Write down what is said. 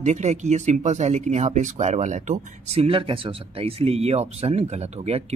देख रहे हैं कि ये सिंपल सा है लेकिन यहाँ पे स्क्वायर वाला है, तो सिमिलर कैसे हो सकता है, इसलिए ये ऑप्शन गलत हो गया।